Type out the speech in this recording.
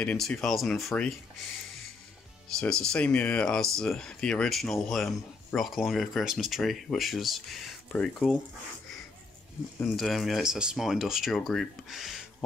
In 2003, so it's the same year as the original Rockalongo Christmas tree, which is pretty cool. And yeah, it's a Smart Industrial Group.